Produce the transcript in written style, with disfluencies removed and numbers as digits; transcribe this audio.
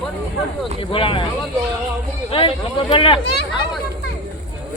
એ બોલાવે. એ, બોલ.